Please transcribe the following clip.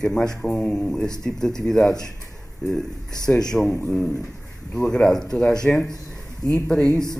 Mais com esse tipo de atividades que sejam do agrado de toda a gente e para isso.